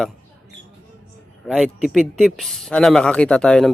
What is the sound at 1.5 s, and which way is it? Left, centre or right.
Speech, centre.